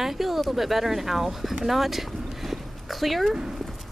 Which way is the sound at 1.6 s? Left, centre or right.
Centre.